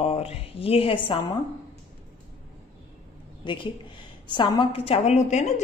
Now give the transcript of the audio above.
और ये है सामा। देखिए सामा के चावल होते हैं ना।